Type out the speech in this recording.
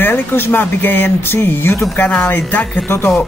Jelikož má Big jen 3 YouTube kanály, tak toto